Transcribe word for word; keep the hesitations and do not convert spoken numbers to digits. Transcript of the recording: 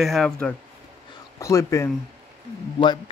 They have the clip-in light.